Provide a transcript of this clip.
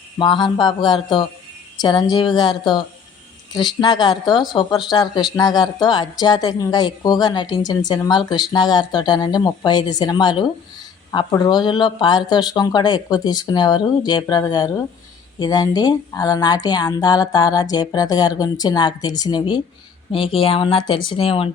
మోహన్ బాబు గారితో, చిరంజీవి గారితో, కృష్ణ గారితో, సూపర్ స్టార్ కృష్ణ గారితో అత్యధికంగా ఎక్కువగా నటించిన సినిమాలు కృష్ణ గారితోటేనండి. 35 సినిమాలు. అప్పుడు రోజుల్లో పారితోషికం కూడా ఎక్కువ తీసుకునేవారు జయప్రద గారు. ఇదండి అలనాటి అందాల తార జయప్రద గారి గురించి నాకు తెలిసినవి. మీకు ఏమన్నా తెలిసినవి ఉంటే.